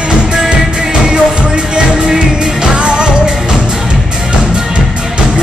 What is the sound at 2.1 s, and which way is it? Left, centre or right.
Music, centre.